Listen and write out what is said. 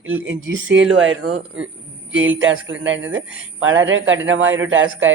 ജിസേലുമായിരുന്നു jail ടാസ്കിലുണ്ടായിരുന്നത്. വളരെ കഠിനമായൊരു ടാസ്ക്കായിരുന്നു.